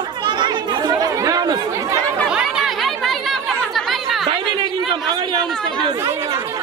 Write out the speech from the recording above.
यहाँ आउनुहोस्, बाहिर ल्याइदिन्छौँ, अगाडि आउनुहोस् तपाईँहरू।